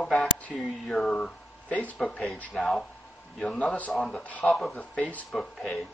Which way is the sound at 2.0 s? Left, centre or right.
Centre.